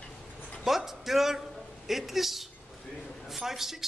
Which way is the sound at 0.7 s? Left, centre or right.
Centre.